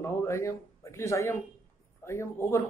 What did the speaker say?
Now I am, at least I am over.